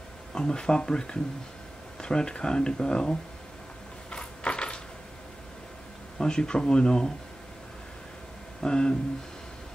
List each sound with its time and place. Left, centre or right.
0.3 s speech: left
4.1 s coin: left
6.1 s speech: centre
8.6 s speech: centre